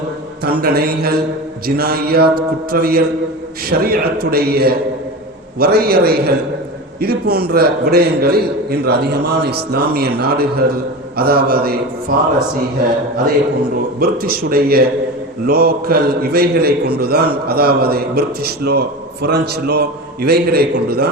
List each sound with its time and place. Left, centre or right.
0.4 s a man's voice: right
14.0 s a man's voice: right